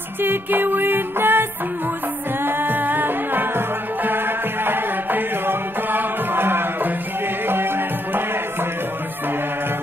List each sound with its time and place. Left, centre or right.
0.2 s music: right